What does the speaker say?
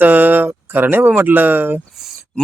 तर खरं नाही बा म्हटलं.